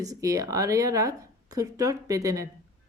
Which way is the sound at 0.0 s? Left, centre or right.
Centre.